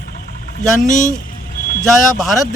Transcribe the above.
यांनी ज्या या भारत.